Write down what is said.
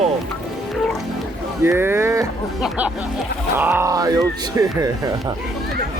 예. 아, 역시.